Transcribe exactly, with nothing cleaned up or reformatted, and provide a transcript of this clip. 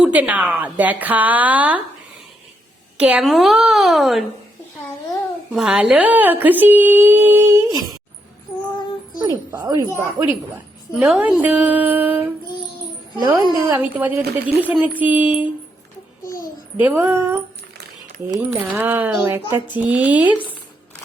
উঠতে না দেখা কেমন ভালো খুশি। ওরে বাবা, ওরে বাবা, ওরে বাবা। নন্দু, নন্দু, আমি তোমার জন্য দুটো জিনিস এনেছি, দেব? এই নাও একটা চিপস।